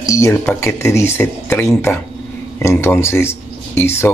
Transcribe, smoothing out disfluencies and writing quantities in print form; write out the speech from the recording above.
Y el paquete dice 30. Entonces hizo.